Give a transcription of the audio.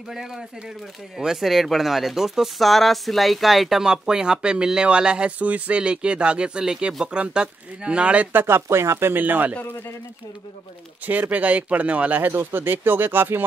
बढ़ेगा वैसे रेट बढ़ते जाएगा। वैसे रेट बढ़ने वाले। दोस्तों सारा सिलाई का आइटम आपको यहाँ पे मिलने वाला है, सुई से लेके धागे से लेके बकरम तक, नाड़े तक आपको यहाँ पे मिलने वाले। 6 रुपए का एक पड़ने वाला है दोस्तों। देखते होगे काफी।